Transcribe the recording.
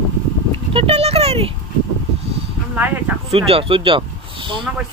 ठंडा लग रहा है रे। हम लाए हैं चाकू। सूझ जाओ, सूझ जाओ।